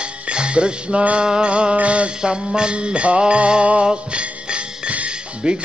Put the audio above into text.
Krishna Sambandha.